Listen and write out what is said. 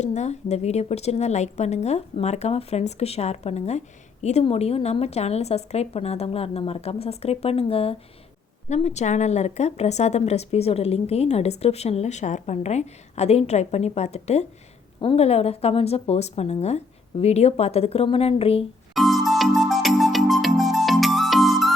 இந்த வீடியோ பிடிச்சிருந்தால் லைக் பண்ணுங்கள், மறக்காமல் ஃப்ரெண்ட்ஸ்க்கு ஷேர் பண்ணுங்கள். இது முடியும் நம்ம சேனலை சப்ஸ்கிரைப் பண்ணாதவங்களா இருந்தால் மறக்காமல் சப்ஸ்கிரைப் பண்ணுங்கள். நம்ம சேனலில் இருக்க பிரசாதம் ரெசிபீஸோட லிங்க்கையும் நான் டிஸ்கிரிப்ஷனில் ஷேர் பண்ணுறேன். அதையும் ட்ரை பண்ணி பார்த்துட்டு உங்களோட கமெண்ட்ஸை போஸ்ட் பண்ணுங்கள். வீடியோ பார்த்ததுக்கு ரொம்ப நன்றி.